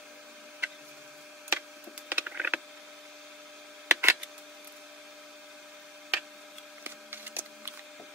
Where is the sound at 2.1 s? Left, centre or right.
Right.